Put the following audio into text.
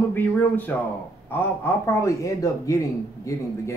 Gonna be real with y'all. I'll probably end up getting the game.